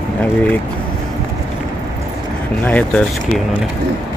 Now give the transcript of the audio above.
अभी एक नए तर्ज की उन्होंने।